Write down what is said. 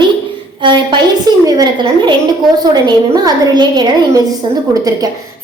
பயிற்சியின் விவரத்தில் வந்து ரெண்டு கோர்ஸோட நேமுமே அது ரிலேட்டடான இமேஜஸ் வந்து கொடுத்துருக்கேன்.